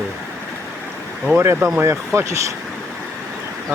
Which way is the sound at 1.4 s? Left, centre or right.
Right.